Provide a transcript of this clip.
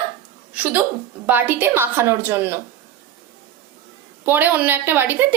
শুধু বাটিতে মাখানোর জন্য, পরে অন্য একটা বাটিতে।